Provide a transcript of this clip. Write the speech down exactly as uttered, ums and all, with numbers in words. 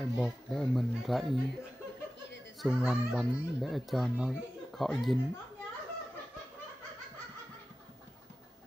Bột để mình rảy xung quanh bánh để cho nó khỏi dính.